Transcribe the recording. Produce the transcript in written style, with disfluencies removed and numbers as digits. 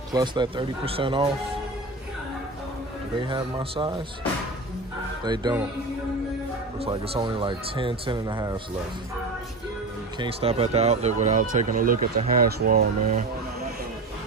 Plus that 30% off. Do they have my size? They don't. Looks like it's only like 10, 10 and a half left. You can't stop at the outlet without taking a look at the hash wall, man.